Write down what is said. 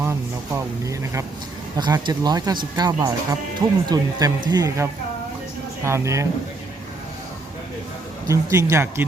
อนแล้วก็อุนินะครับ ราคา 799 บาทครับ ทุ่มทุนเต็มที่ครับ คราวนี้ จริงๆ อยากกิน